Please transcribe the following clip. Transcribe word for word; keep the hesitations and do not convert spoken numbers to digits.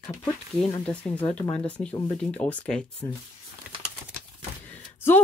kaputt gehen und deswegen sollte man das nicht unbedingt ausgeizen. So.